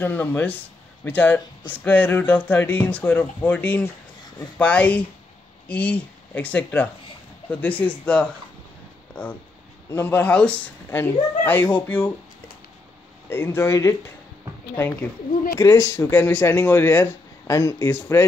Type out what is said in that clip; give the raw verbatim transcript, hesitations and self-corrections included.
Numbers, which are square root of thirteen, square root of fourteen, pi, e, et cetera. So this is the uh, number house, and I hope you enjoyed it. Thank you. Krish, who can be standing over here, and his friend.